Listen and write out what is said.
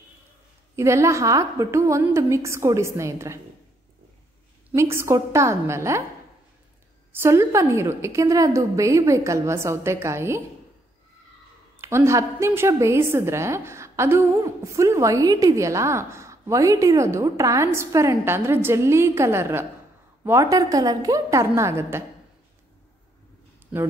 ಇದೆಲ್ಲ ಹಾಕ್ಬಿಟ್ಟು ಒಂದು ಮಿಕ್ಸ್ ಕೊಡಿ ಸ್ನೇಹಿತರೆ. ಮಿಕ್ಸ್ ಕೊಟ್ಟಾದಮೇಲೆ ಸ್ವಲ್ಪ ನೀರು, ಏಕೆಂದರೆ ಅದು ಬೇಯಬೇಕಲ್ವ ಸೌತೆಕಾಯಿ. ಒಂದು 10 ನಿಮಿಷ ಬೇಯಿಸಿದ್ರೆ ಅದು ಫುಲ್ ವೈಟ್ ಇದೆಯಲ್ಲ, ವೈಟ್ ಇರೋದು ಟ್ರಾನ್ಸ್ಪರೆಂಟ್ ಅಂದರೆ jelly colour, water ಕಲರ್ಗೆ turn ಆಗುತ್ತೆ. ನೋಡಿ.